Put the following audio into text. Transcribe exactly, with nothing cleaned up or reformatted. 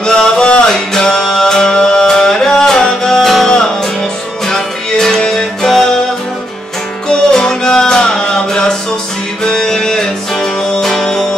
A bailar, hagamos una fiesta con abrazos y besos.